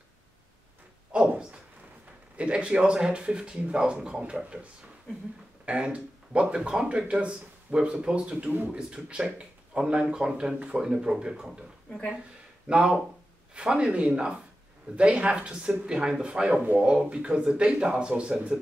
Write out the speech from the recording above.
Almost. It actually also had 15,000 contractors. And what the contractors were supposed to do is to check online content for inappropriate content. Okay. Now, funnily enough, they have to sit behind the firewall because the data are so sensitive.